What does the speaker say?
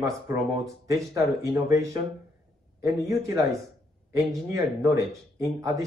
Must promote digital innovation and utilize engineering knowledge in addition.